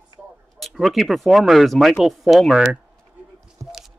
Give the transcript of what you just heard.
Rookie performers, Michael Fulmer.